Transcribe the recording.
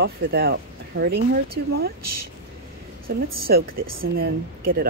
Off without hurting her too much. So let's soak this and then get it